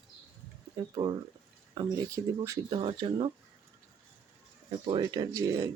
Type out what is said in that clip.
এরপর আমি রেখে দেবো সিদ্ধ হওয়ার জন্য। এরপর এটার যে